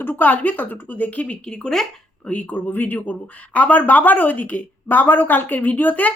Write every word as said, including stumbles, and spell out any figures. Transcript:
যতটুকু আসবে ততটুকু দেখিয়ে বিক্রি করে ই করবো, ভিডিও করব। আবার বাবারও ওইদিকে, বাবারও কালকের ভিডিওতে।